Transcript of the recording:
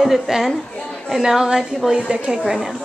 It then, and I'll let people eat their cake right now.